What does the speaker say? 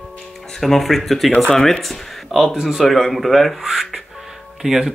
Jeg skal nå flytte ut tinga som er mitt. Alt det som står i gangen bortover her. Ting jeg skal